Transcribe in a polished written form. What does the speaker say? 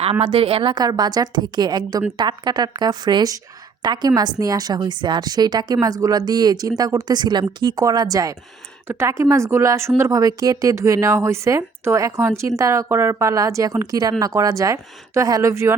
আমাদের এলাকার বাজার থেকে একদম টাটকা টাটকা ফ্রেশ টাকি মাছ নিয়ে আসা হয়েছে। আর সেই টাকি মাছগুলো দিয়ে চিন্তা করতেছিলাম কি করা যায়। তো টাকি মাছগুলো সুন্দরভাবে কেটে ধুয়ে নেওয়া হয়েছে। তো এখন চিন্তা করার পালা যে এখন কি রান্না করা যায়। তো হ্যালো এভরিওয়ান।